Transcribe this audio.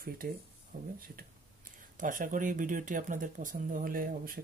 ফিটে হবে সেটা। তো আশা করি ভিডিওটি আপনাদের পছন্দ হলে অবশ্যই।